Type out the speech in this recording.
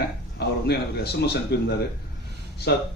அவர் வந்து எனக்கு ஒரு எஸ்எம்எஸ் அனுப்பியிருந்தார். சார்.